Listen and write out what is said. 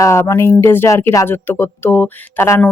মানে ইংরেজরা আর কি রাজত্ব করতো, তারা।